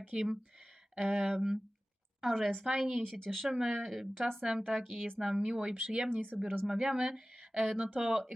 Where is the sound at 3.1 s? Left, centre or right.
Centre.